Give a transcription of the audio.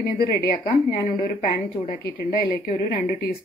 ഇനി ഇത് റെഡിയാക്കാം. ഞാനിവിടെ ഒരു പാൻ ചൂടാക്കിയിട്ടുണ്ട്. അതിലേക്ക് ഒരു 2 ടീസ്പൂൺ